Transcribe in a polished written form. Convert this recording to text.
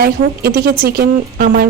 যাই হোক, এদিকে চিকেন আমার।